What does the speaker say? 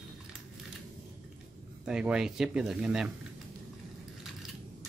Tay quay xếp cho được nha anh em.